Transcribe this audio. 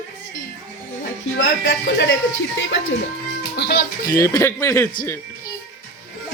কিভাবে প্যাক করলো রে, তো ছিঁড়তেই পারছে না। কে প্যাক মেরেছে?